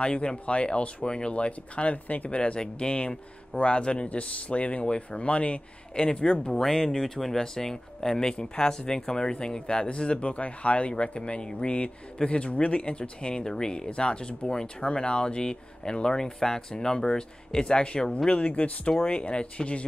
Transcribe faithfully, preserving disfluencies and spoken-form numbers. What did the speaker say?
How you can apply it elsewhere in your life to kind of think of it as a game rather than just slaving away for money. And if you're brand new to investing and making passive income and everything like that, this is a book I highly recommend you read because it's really entertaining to read. It's not just boring terminology and learning facts and numbers. It's actually a really good story, and it teaches you